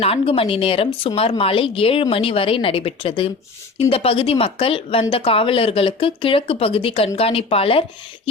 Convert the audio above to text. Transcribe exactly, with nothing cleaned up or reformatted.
நான்கு மணி நேரம் சுமார் மாலை ஏழு மணி வரை நடைபெற்றது. இந்த பகுதி மக்கள் வந்த காவலர்களுக்கு கிழக்கு பகுதி கண்காணிப்பாளர்.